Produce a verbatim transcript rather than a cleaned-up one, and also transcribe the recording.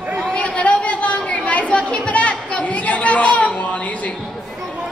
Only a little bit longer. Might as well keep it up. Go big or Easy on the rocking, go home. Juan. Easy.